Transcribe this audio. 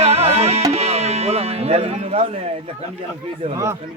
મેલડીનું ગાવ ને એટલે કન્યાનું કહી દેવાનું.